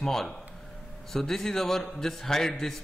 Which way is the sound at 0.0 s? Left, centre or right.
Centre.